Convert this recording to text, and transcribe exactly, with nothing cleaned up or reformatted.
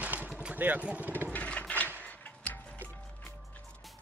Uc'tee ak'mu.